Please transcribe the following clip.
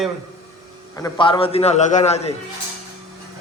અને પાર્વતીના લગન આજે.